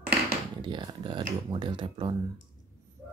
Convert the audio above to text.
Ini dia ada dua model teflon.